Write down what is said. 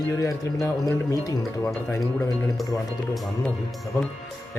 ഈ ഒരു കാര്യത്തിന് പിന്നെ ഒന്ന് രണ്ട് മീറ്റിംഗ് ഉണ്ട് ട്രിവാൻഡ്രത്ത്, അതിനും കൂടെ വേണ്ടിയാണ് ഇപ്പോൾ ട്രിവാൻഡ്രത്തോട്ട് വന്നത്. അപ്പം.